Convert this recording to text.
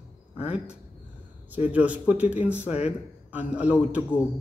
Alright, so you just put it inside and allow it to go